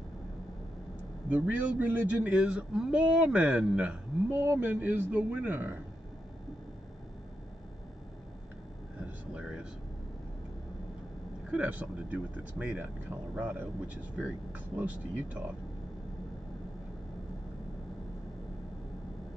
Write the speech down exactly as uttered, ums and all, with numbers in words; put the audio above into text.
The real religion is Mormon. Mormon is the winner. That is hilarious. It could have something to do with it's made out in Colorado, which is very close to Utah.